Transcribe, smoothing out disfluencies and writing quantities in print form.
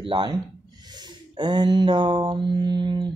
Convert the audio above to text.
Line. And.